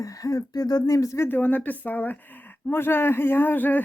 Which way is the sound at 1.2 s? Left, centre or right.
Left.